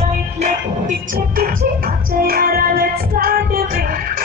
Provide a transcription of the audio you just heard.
Right leg पीछे पीछे आजा यारा, let's start.